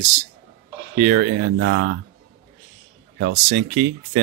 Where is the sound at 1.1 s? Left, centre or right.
Right.